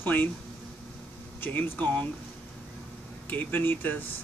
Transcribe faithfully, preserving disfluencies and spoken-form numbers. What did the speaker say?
Plain, James Gong, Gabe Benitez.